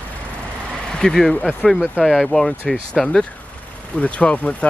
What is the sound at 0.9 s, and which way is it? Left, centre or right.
Speech, centre.